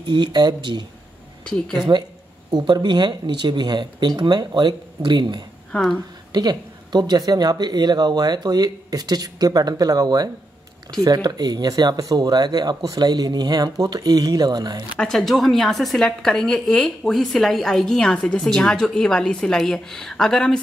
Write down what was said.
E F G। ठीक है। इसमें ऊपर भी है नीचे भी है, पिंक में और एक ग्रीन में। हाँ ठीक है। तो जैसे हम यहाँ पे ए लगा हुआ है तो ये स्टिच के पैटर्न पे लगा हुआ है, ठीक है। सिलेक्टर ए, जैसे यहाँ पे शो हो रहा है कि आपको सिलाई लेनी है हमको तो ए ही लगाना है। अच्छा, जो हम यहाँ से सिलेक्ट करेंगे ए, वही सिलाई आएगी यहाँ से। जैसे यहाँ जो ए वाली सिलाई है, अगर हम इसे